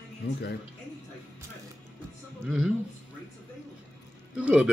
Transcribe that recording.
Okay. It's a little